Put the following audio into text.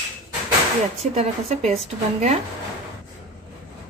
ये अच्छी तरह से पेस्ट बन गया।